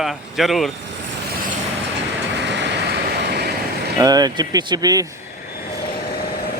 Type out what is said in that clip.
જરૂર. જીપીસીબી.